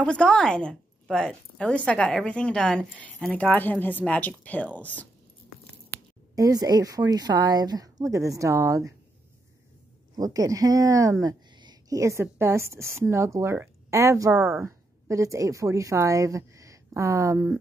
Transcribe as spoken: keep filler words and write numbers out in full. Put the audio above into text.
I was gone. But at least I got everything done and I got him his magic pills. It is eight forty-five. Look at this dog. Look at him. He is the best snuggler ever. But it's eight forty-five. Um,